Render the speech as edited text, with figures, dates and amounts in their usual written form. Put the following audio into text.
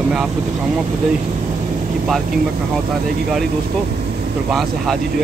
मैं आपको दिखाऊंगा खुद ही कि पार्किंग में कहाँ उतारेगी गाड़ी दोस्तों। फिर वहाँ से हाजी जो है।